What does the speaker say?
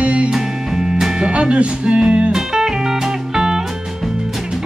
To understand.